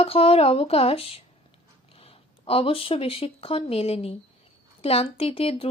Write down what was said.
খাওয়ার অবকাশ অবশ্য বেশিক্ষণ মেলেনি। ক্লান্তিতে।